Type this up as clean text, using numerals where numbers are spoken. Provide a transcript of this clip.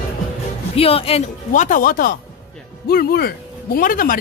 Beer and water, water. 물, 물. 목마르단 말이지.